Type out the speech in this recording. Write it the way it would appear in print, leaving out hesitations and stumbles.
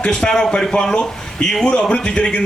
కృష్ణారావు పరిపాలనలో ఈ ఊరు అభివృద్ధి జరిగింది.